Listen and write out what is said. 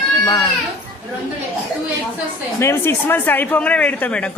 2 2 eggs వస్తాయి. మేము 6 months అయిపోగానే పెడతాం మేడం.